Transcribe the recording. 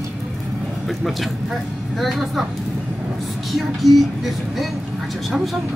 はい、まっちゃん。はい、いただきました。すき焼きですよね。あ、違う、しゃぶしゃぶか。